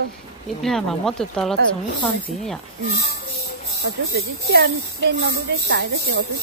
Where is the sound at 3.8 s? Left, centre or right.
Right.